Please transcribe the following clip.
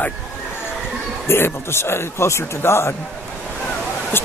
Might be able to say closer to God.